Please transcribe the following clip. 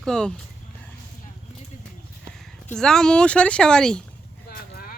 কম জামু সরিষা বাড়ি।